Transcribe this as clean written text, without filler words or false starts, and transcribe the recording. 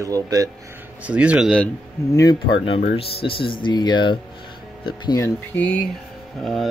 A little bit. So these are the new part numbers. This is the PNP.